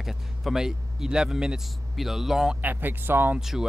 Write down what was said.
From a 11 minutes, long epic song to